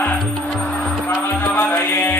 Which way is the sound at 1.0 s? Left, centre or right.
Left.